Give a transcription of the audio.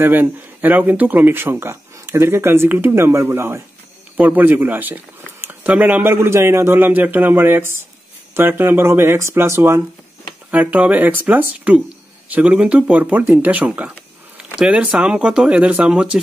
7, এরাও কিন্তু ক্রমিক সংখ্যা, এদেরকে কনসিকিউটিভ নাম্বার বলা হয়, পরপর যেগুলো আসে। তো আমরা নাম্বারগুলো জানি না, ধরলাম যে একটা নাম্বার এক্স, তো একটা নাম্বার হবে x plus 1, আর একটা হবে x plus 2, সেগুলো কিন্তু পরপর তিনটা সংখ্যা। তো এদের সাম কত? এদের সাম হচ্ছে।